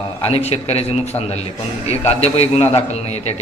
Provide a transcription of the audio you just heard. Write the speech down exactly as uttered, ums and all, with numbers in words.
अनेक शेतकऱ्याचे नुकसान झाले, पण एक अद्यापही गुन्हा दाखल नाही आहे त्या.